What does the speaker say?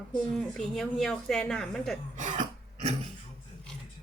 หุ่งที่เหี่ยวๆ แช่น้ำมันก็